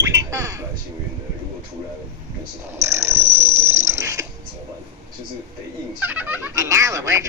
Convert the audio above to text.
还蛮幸运的。如果突然不是他们两个，我可能会怎么办？就是得硬起。 And now a word.